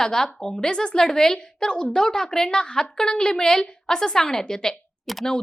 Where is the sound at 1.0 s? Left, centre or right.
Centre.